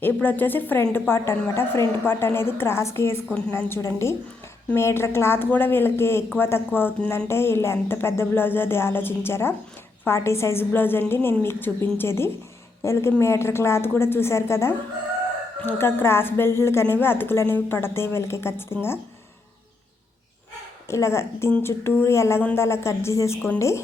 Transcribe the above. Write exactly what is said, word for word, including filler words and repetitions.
ఇప్పుడు వచ్చేసి front part అనమాట. ఫ్రంట్ పార్ట్ అనేది క్రాస్కి వేసుకుంటున్నాను చూడండి. మీటర్ క్లాత్ కూడా వీళ్ళకి ఎక్కువ తక్కువ అవుతుందంటే వీళ్ళు ఎంత పెద్ద బ్లౌజ్ అది ఆలోచించారా? Forty size blouse అండి నేను మీకు చూపించేది. వీళ్ళకి మీటర్ క్లాత్ కూడా చూసారు కదా. ఇంకా క్రాస్ బెల్ట్లకి అనేవి అతుకులు అనేవి పడతాయి వీళ్ళకి ఖచ్చితంగా. ఇలాగ దీని చుట్టూరు ఎలాగుందో అలా కట్ చేసేసుకోండి.